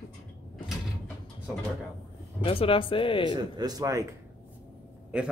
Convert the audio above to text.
It's a workout. That's what I said. It's like if